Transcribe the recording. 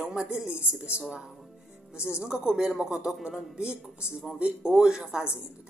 É uma delícia, pessoal. Vocês nunca comeram mocotó com grão de bico? Vocês vão ver hoje eu fazendo.